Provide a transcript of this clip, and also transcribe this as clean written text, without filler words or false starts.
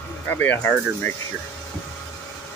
Probably a harder mixture.